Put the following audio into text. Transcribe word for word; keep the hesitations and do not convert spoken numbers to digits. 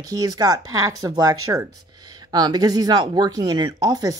He's got packs of black shirts, um, because he's not working in an office.